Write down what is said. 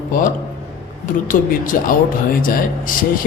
পর দ্রুত বীর্য আউট হয়ে যায়, সেই।